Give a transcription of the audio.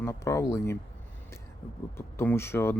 Направленні, тому що.